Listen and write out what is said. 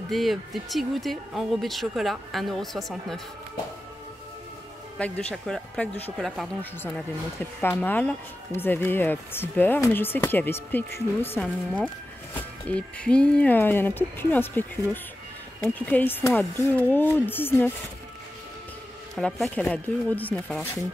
Des petits goûters enrobés de chocolat, 1,69 €. Plaque de chocolat, pardon, je vous en avais montré pas mal. Vous avez petit beurre, mais je sais qu'il y avait spéculoos à un moment. Et puis, il n'y en a peut-être plus un spéculoos. En tout cas, ils sont à 2,19 €. La plaque, elle est à 2,19 €. Alors, c'est une